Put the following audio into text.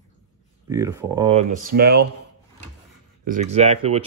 Beautiful. Oh, and the smell is exactly what